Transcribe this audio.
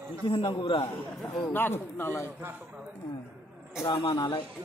बिदि होननांगौब्रा। नाथक नालाय। द्रामा नालाय।